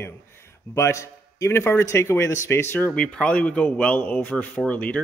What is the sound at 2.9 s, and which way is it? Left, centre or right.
A man's voice, centre.